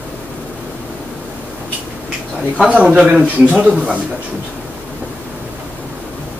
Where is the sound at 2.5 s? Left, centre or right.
Centre.